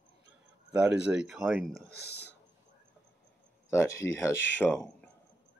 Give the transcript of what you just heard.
That is a kindness that he has shown.